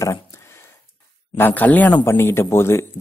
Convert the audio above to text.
நான் கல்யாணம் பண்ணிக்கிட்ட போது.